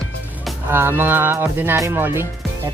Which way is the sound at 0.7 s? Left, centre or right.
Right.